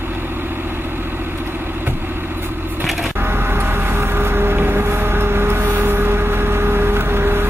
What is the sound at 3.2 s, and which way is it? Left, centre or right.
Vehicle, right.